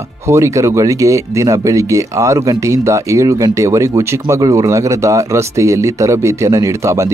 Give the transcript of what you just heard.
ಹೋರಿಕರುಗಳಿಗೆ ದಿನ ಬೆಳಿಗ್ಗೆ 6 ಗಂಟೆಯಿಂದ 7 ಗಂಟೆಯವರೆಗೂ ಚಿಕ್ಕಮಗಳೂರು ನಗರದ ರಸ್ತೆಯಲ್ಲಿ ತರಬೇತಿಯನ್ನು ನೀಡುತ್ತಾ ಬಂದಿದ್ದಾರೆ.